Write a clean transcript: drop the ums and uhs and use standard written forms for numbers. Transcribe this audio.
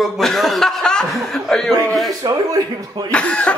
Broke my nose. Are you all right? Wait, can you show me what you